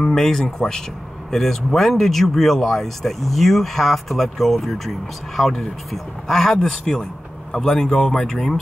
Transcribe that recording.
Amazing question. It is, when did you realize that you have to let go of your dreams? How did it feel? I had this feeling of letting go of my dreams.